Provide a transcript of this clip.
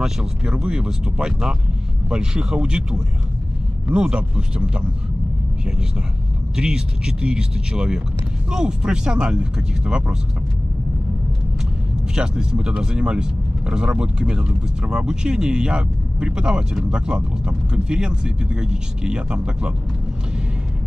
Начал впервые выступать на больших аудиториях. Ну, допустим, там, я не знаю, там 300-400 человек. Ну, в профессиональных каких-то вопросах там. В частности, мы тогда занимались разработкой методов быстрого обучения, и я преподавателям докладывал, там конференции педагогические, я там докладывал.